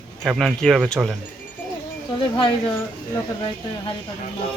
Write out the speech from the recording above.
আপনার কিভাবে চলেন? চলে ভাই, লোকের বাড়িতে হাড়ি পাতিল।